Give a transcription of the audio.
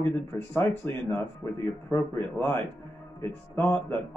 Targeted precisely enough with the appropriate light, it's thought that